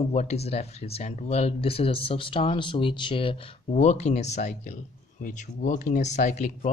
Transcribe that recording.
What is refrigerant? Well, this is a substance which work in a cycle, which work in a cyclic